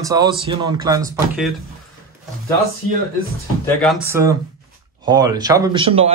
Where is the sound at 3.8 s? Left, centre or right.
Centre.